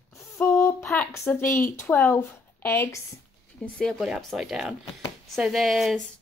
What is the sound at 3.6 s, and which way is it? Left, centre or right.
Speech, centre.